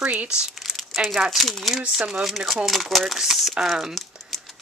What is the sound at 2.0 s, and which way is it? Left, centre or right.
Speech, centre.